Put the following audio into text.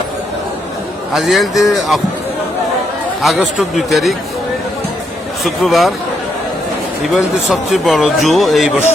আজিয়া অইলদে আগস্টর 2 তারিখ, শুক্রবার। ইবা অইলদে সবচেয়ে বড় জু এই বছর।